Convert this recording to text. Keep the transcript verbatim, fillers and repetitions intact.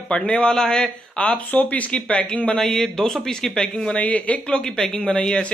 पड़ने वाला है। आप सौ पीस की पैकिंग बनाइए, दो सौ पीस की पैकिंग बनाइए, एक किलो की पैकिंग बनाइए, ऐसे।